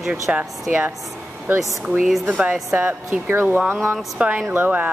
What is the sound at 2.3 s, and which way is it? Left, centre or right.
Speech, centre.